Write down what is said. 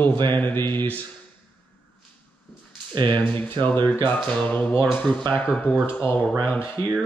Vanities. And you can tell they've got the little waterproof backerboards all around here.